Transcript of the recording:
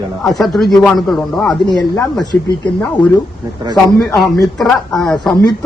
ശത്രു ജീവാണുക്കളുണ്ടോ അതിനെയെല്ലാം നശിപ്പിക്കുന്ന ഒരു സംയുക്ത.